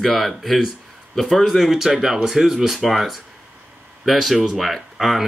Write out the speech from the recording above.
God, the first thing we checked out was his response. That shit was whack, honestly.